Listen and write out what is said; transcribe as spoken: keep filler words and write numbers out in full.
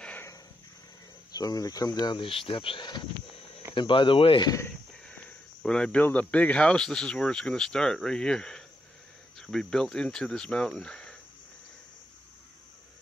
So I'm gonna come down these steps. And by the way, when I build a big house, this is where it's gonna start, right here. It's gonna be built into this mountain.